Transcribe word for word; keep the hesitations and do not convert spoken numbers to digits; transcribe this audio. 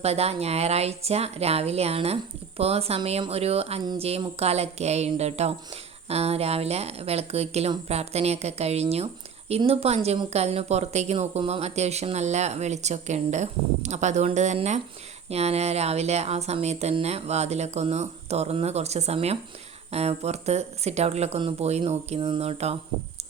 അപ്പോൾ അതാ ഞായറാഴ്ച രാവിലെയാണ്. ഇപ്പോൾ സമയം ഒരു അഞ്ചേ മുക്കാലൊക്കെ ആയിട്ടുണ്ട് കേട്ടോ. രാവിലെ വിളക്ക് വയ്ക്കലും പ്രാർത്ഥനയൊക്കെ കഴിഞ്ഞു. ഇന്നിപ്പോൾ അഞ്ചേ മുക്കാലിന് പുറത്തേക്ക് നോക്കുമ്പം അത്യാവശ്യം നല്ല വെളിച്ചമൊക്കെ ഉണ്ട്. അപ്പോൾ അതുകൊണ്ട് തന്നെ ഞാൻ രാവിലെ ആ സമയത്ത് തന്നെ വാതിലൊക്കെ ഒന്ന് തുറന്ന് കുറച്ച് സമയം പുറത്ത് സിറ്റ് ഔട്ടിലൊക്കെ ഒന്ന് പോയി നോക്കി നിന്നു കേട്ടോ.